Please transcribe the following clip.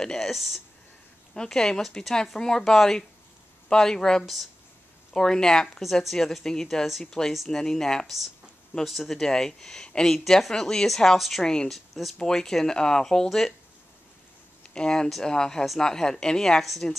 Goodness. Okay, must be time for more body rubs or a nap, because that's the other thing he does. He plays and then he naps most of the day. And he definitely is house trained. This boy can hold it and has not had any accidents.